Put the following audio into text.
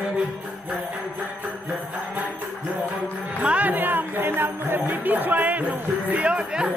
Mariam, ena mibitwa yenu. Sione.